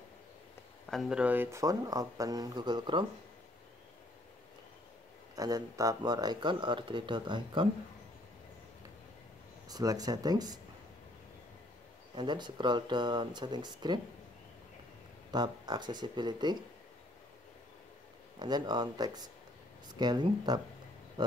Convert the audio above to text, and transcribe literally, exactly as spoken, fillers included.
Android phone, open Google Chrome and then tap more icon or three dot icon, select settings, and then scroll down settings screen, tap accessibility, and then on text scaling tap.